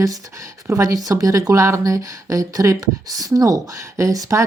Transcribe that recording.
Jest wprowadzić sobie regularny tryb snu. Spać.